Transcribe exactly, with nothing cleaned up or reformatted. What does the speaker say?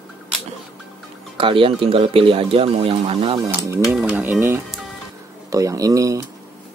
Kalian tinggal pilih aja mau yang mana, mau yang ini, mau yang ini, atau yang ini.